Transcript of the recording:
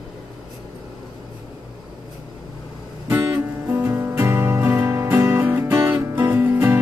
(no speech)